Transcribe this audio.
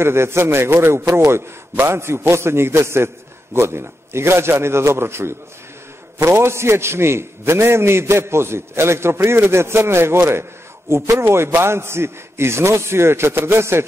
Elektroprivrede Crne Gore u Prvoj banci u poslednjih 10 godina. I građani da dobro čuju. Prosječni dnevni depozit Elektroprivrede Crne Gore u Prvoj banci iznosio je 44.